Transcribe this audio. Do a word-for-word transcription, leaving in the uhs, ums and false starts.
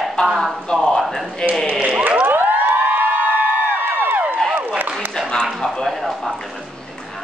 ปางก่อนนั่นเอง และคนที่จะมา cover ให้เราฟังในวันนี้นะคะ